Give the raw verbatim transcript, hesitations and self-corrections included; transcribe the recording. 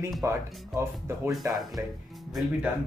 Part of the whole tag like will be done.